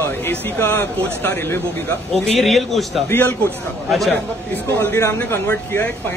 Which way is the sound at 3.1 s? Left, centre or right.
Left.